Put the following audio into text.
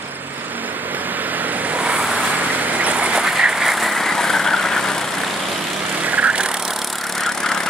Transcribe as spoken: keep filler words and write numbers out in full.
(no speech)